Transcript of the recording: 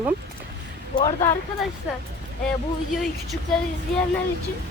Bu arada arkadaşlar, bu videoyu küçükler izleyenler için.